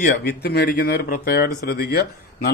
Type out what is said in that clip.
വിത്ത് മേടിക്കുന്നവർ പ്രത്യേകമായിട്ട് ശ്രദ്ധിക്കുക.